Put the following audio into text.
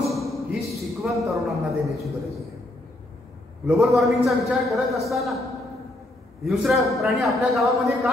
ही शिकवण तरुणांना देण्याची गरज आहे. ग्लोबल वॉर्मिंगचा विचार करत असताना हिंस्र प्राणी आपल्या गावामध्ये का?